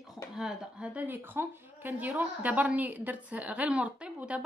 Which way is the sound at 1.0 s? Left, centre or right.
Right.